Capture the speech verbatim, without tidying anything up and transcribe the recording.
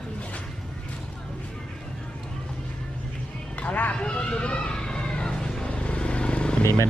เอาล่ะ อันนี้แม่น